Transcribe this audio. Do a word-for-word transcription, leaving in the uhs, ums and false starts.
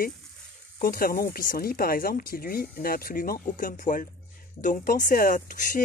Contrairement au pissenlit par exemple, qui lui n'a absolument aucun poil. Donc pensez à toucher.